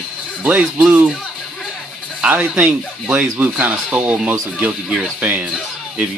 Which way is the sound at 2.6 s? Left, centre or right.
Right.